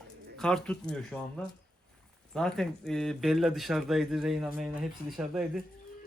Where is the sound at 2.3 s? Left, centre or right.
Centre.